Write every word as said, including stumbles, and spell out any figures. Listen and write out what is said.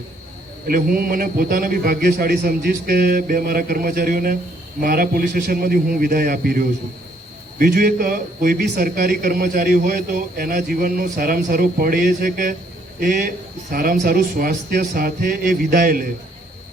એટલે હું મને પોતાને બી ભાગ્યશાળી સમજીશ કે બે મારા કર્મચારીઓને મારા પોલીસ સ્ટેશનમાંથી હું વિદાય આપી રહ્યો છું. બીજું એક, કોઈ બી સરકારી કર્મચારી હોય તો એના જીવનનો સારામાં સારો પળ એ છે કે એ સારામાં સારું સ્વાસ્થ્ય સાથે એ વિદાય લે.